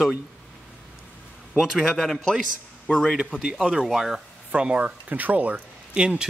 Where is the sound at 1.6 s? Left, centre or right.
Centre.